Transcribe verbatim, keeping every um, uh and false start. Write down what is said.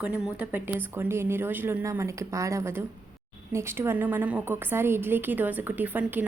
మూత పెట్టేసుకోండి. ఎన్ని రోజులున్నా మనకి పాడవదు. నెక్స్ట్ వన్, మనం ఒక్కొక్కసారి ఇడ్లీకి, దోశకు, టిఫిన్కి.